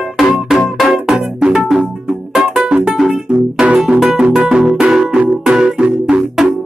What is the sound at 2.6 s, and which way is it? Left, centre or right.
Music, right.